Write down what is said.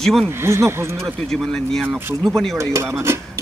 जीवन बुझ्न खोज्नु र त्यो जीवनलाई निहाल्न खोज्नु पनि एउटा युवामा।